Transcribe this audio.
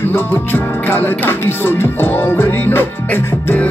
You know, but you kinda cocky, so you already know. And there's